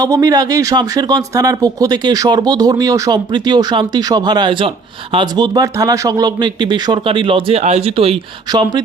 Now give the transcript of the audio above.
নবমীর আগেই শামশেরগঞ্জ থানার পক্ষ থেকে সর্বধর্মীয় সম্প্রীতি ও শান্তি সভার আয়োজন। আজ বুধবার থানা সংলগ্ন একটি বেসরকারি লজে আয়োজিত এই সম্প্রীতি।